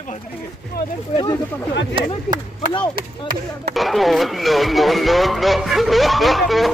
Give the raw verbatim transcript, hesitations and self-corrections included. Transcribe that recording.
Oh, no, no, no, no.